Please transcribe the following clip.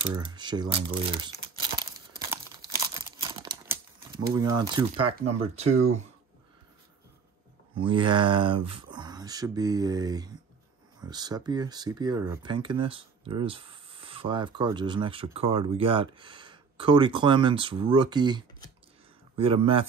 For Shea Langeliers. Moving on to pack number 2. We have, should be a sepia or a pink in this. There is 5 cards. There's an extra card. We got Cody Clements, rookie. We got a Matthew